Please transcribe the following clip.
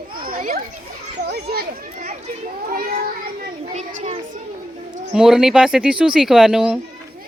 મોરની પાસેથી શું શીખવાનું?